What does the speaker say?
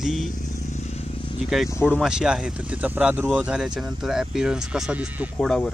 ही जी काही खोडमाशी आहे तर तिचा प्रादुर्भाव झाल्याच्या नंतर ॲपिरन्स कसा दिसतो खोडावर.